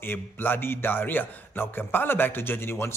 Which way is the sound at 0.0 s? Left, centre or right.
Left.